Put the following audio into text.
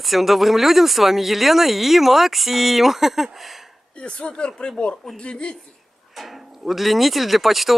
Всем добрым людям, с вами Елена и Максим. И супер прибор, удлинитель. Удлинитель для почтового.